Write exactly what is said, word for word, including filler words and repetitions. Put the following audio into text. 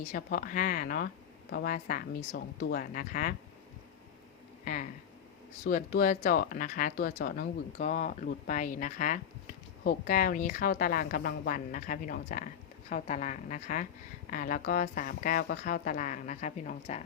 เฉพาะ ห้า เนาะเพราะว่า สาม มี สอง ตัวนะคะ อ่า ส่วนตัวเจาะนะคะ ตัวเจาะน้องหวึงก็หลุดไปนะคะ หกเก้า นี้เข้าตารางกำลังวันนะคะ พี่น้องจ๋าเข้าตารางนะคะอ่าแล้วก็ สามเก้า ก็เข้าตารางนะคะ พี่น้องจ๋า